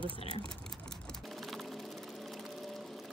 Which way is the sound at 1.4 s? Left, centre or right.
Centre.